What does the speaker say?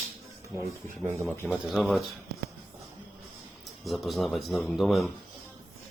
Pomalutku się będą aklimatyzować, zapoznawać z nowym domem.